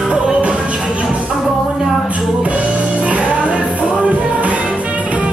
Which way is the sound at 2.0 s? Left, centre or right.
Right.